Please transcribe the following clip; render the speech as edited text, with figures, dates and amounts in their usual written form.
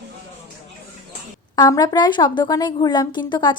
আমরা প্রায় সব দোকানেই ঘুরলাম, কিন্তু কাঁচা।